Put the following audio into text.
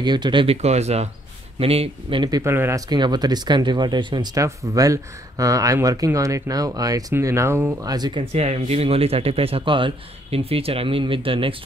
Give today because many, many people were asking about the risk and reward ratio and stuff. Well, I'm working on it now. It's now, as you can see, I am giving only 30 paisa call. In future, I mean with the next